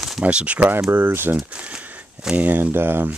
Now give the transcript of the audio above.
My subscribers and